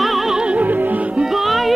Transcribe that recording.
By